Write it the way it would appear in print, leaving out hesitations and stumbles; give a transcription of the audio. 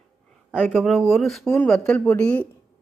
அதுக்கப்புறம் 1 ஸ்பூன் வத்தல் பொடி.